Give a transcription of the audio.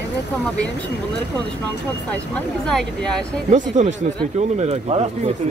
Evet ama benim şimdi bunları konuşmam çok saçma. Güzel gidiyor her şey. Teşekkür Nasıl tanıştınız ederim. peki? Onu merak ediyoruz aslında.